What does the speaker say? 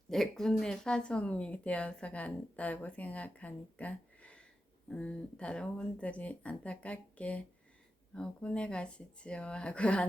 내 군에 파송이 되어서 간다고 생각하니까 다른 분들이 안타깝게 군에 가시지요 하고.